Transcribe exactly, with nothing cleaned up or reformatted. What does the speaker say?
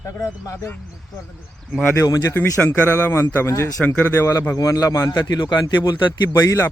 सगळं महादेव. महादेव म्हणजे तुम्ही शंकराला मानता, म्हणजे शंकर देवाला, भगवानला मानता ती लोक. आणि ते बोलतात की बैल.